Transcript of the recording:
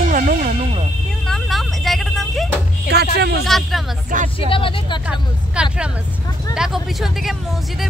নোংরা নোংরা নোংরা। কি নাম, নাম জায়গাটার নাম কি? কাটরা মসজিদ। কাটরা মসজিদ। মুর্শিদাবাদের কাটরা মসজিদ। কাটরা মসজিদ। দেখো পিছন থেকে মসজিদের।